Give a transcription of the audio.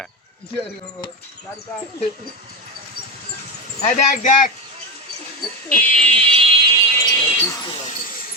হ্যাঁ, দেখ দেখ।